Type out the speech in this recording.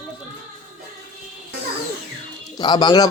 તો આ બાંગડા.